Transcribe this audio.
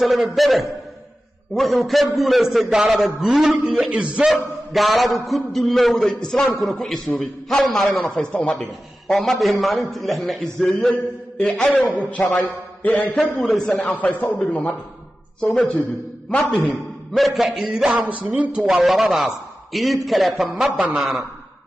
Wasalam Beder wuxuu ka guulaystay gaalada, guul iyo cizo, gaaladu ku dullowday, islaamkuna ku cisoobay. Hal maalinana faysta uma dhigin oo ma dhihin maalintii Ilaahna ciseeyey ee cadowgu jabay ee aan ka guulaysanay aan faysta u dhigno, ma dhihin. Soo uma jeedin? Ma dhihin. Marka ciidaha muslimiintu waa labadaas, ciid kaleeta ma bannaana.